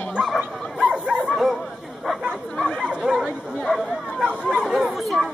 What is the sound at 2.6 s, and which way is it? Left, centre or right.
Dog, centre.